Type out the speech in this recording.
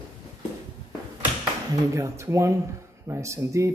We got one nice and deep.